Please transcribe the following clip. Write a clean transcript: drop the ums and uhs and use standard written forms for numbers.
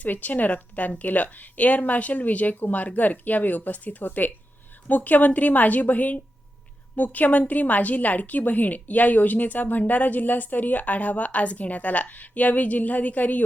स्वेच्छेनं रक्तदान केलं. एअर मार्शल विजय कुमार गर्ग यावेळी उपस्थित होते. मुख्यमंत्री माझी लाडकी बहीण या योजनेचा भंडारा जिल्हास्तरीय आढावा आज घेण्यात आला. यावेळी जिल्हाधिकारी.